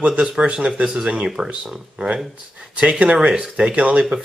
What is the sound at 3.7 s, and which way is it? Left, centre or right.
Speech, right.